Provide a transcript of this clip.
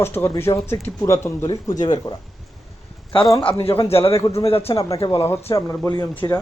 কষ্টকর বিষয় হচ্ছে একটি পুরাতন দলিল খুঁজে বের করা। কারণ আপনি যখন জেলা রেকর্ড রুমে যাচ্ছেন, আপনাকে বলা হচ্ছে আপনার ভলিউম ছিঁড়া।